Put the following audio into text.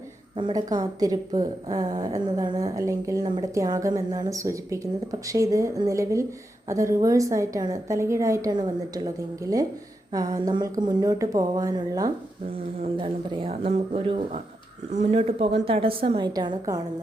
നമ്മുടെ കാത്തിരിപ്പ് എന്നതാണ്, അല്ലെങ്കിൽ നമ്മുടെ ത്യാഗം എന്നാണ് സൂചിപ്പിക്കുന്നത്. പക്ഷേ ഇത് നിലവിൽ അത് റിവേഴ്സായിട്ടാണ്, തലകീഴായിട്ടാണ് വന്നിട്ടുള്ളതെങ്കിൽ നമ്മൾക്ക് മുന്നോട്ട് പോകാനുള്ള, എന്താണ് പറയുക, നമുക്കൊരു മുന്നോട്ട് പോകാൻ തടസ്സമായിട്ടാണ് കാണുന്നത്.